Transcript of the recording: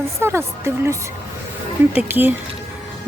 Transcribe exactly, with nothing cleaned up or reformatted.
Зараз дивлюсь, ну, такі.